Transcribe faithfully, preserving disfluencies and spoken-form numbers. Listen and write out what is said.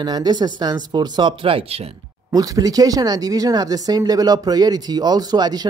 And S stands for subtraction. Multiplication and division have the same level of priority. Also, addition.